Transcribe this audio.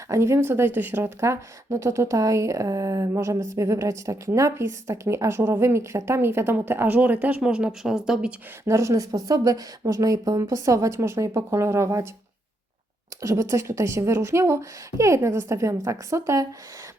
A nie wiem, co dać do środka, no to tutaj możemy sobie wybrać taki napis z takimi ażurowymi kwiatami. Wiadomo, te ażury też można przyozdobić na różne sposoby. Można je poembosować, można je pokolorować, żeby coś tutaj się wyróżniało. Ja jednak zostawiłam tak sotę.